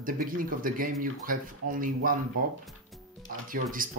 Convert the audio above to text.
At the beginning of the game you have only one Bob at your disposal.